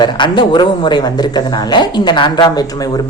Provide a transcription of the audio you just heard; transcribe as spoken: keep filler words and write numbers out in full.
அந்த உறவு முறை வந்திருக்கிறதுனால இந்த நான்காம் வேற்றுமை உருபு.